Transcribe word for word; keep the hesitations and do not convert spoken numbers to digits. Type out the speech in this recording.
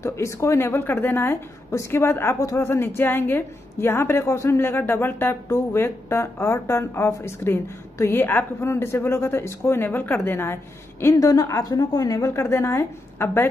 तो इसको इनेबल कर देना है। उसके बाद आपको थोड़ा सा नीचे आएंगे, यहाँ पर एक ऑप्शन मिलेगा double tap to wake turn और turn off screen, तो ये आपके फोन में डिसेबल होगा, तो इसको इनेबल कर देना है। इन दोनों ऑप्शनों को इनेबल कर देना है। अब बैक।